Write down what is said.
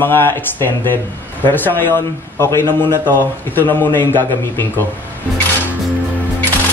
Mga extended. Pero sa ngayon, okay na muna to. Ito na muna yung gagamitin ko.